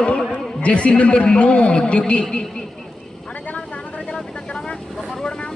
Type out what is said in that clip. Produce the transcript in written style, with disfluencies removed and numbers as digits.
Jersey number 9 जो कि।